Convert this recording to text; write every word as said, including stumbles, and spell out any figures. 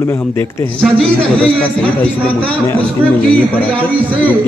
में हम देखते हैं। यहाँ व्यवस्था सही था, इसलिए मैं अंतिम में यहीं पर आके रुक।